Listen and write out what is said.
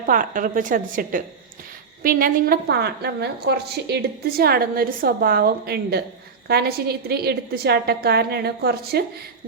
Partner ഇപ്പോൾ ചതിച്ചിട്ട്. പിന്നെ നിങ്ങളുടെ പാർട്ട്ണറിന് കുറച്ച് എടുത്തു ചാടുന്നൊരു സ്വഭാവം ഉണ്ട്. കാരണം വെച്ച് കഴിഞ്ഞാൽ ഇത്തിരി എടുത്തു ചാട്ടക്കാരനാണ്, കുറച്ച്.